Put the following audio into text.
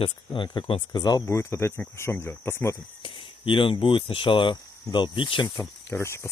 Как он сказал, будет вот этим ковшом делать. Посмотрим. Или он будет сначала долбить чем-то. Короче, посмотрим.